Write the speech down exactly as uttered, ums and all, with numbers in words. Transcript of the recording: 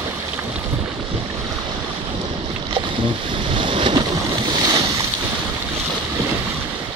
No.